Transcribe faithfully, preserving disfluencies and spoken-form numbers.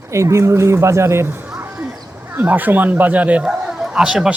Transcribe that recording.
এই ভীমরুলি বাজারের ভাসমান বাজারের আশেপাশে।